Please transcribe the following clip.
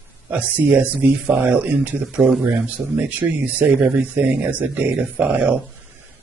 a CSV file into the program. So make sure you save everything as a data file.